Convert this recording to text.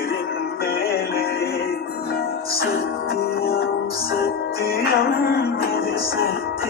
மேலே. சத்தியம் சத்தியம் இது சத்தியம்.